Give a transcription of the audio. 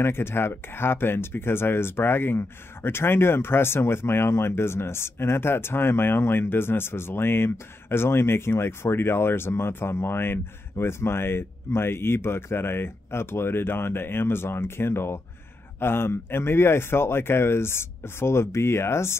Panic attack happened because I was bragging or trying to impress him with my online business. And at that time, my online business was lame. I was only making like $40 a month online with my ebook that I uploaded onto Amazon Kindle. And maybe I felt like I was full of BS.